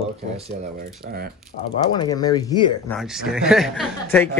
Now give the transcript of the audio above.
Okay, I see how that works. All right. I want to get married here. No, I'm just kidding. Take care.